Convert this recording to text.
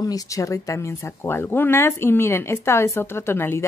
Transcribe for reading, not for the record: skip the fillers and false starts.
Miss Cherry también sacó algunas. Y miren, esta es otra tonalidad.